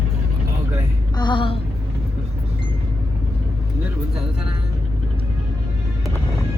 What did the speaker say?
어, 그래. 아. 이 노래 뭔지 아는 사람?